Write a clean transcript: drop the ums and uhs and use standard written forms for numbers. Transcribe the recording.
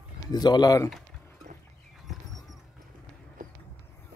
These all are.